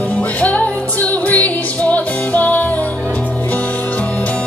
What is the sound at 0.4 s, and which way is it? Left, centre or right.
Music, left.